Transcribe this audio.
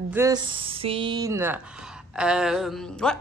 The scene. Ouais.